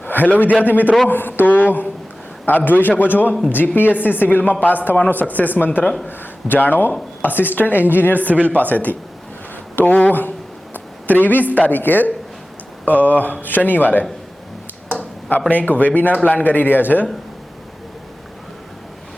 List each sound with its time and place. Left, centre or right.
0.0 s a man's voice: left
15.4 s a woman's voice: left